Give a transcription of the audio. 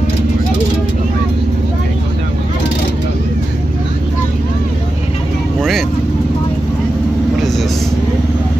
We're in. What is this?